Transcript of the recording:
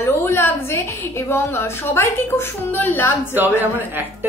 ভালো লাগছে এবং সবাইকে খুব সুন্দর লাগছে। তবে আমার একটা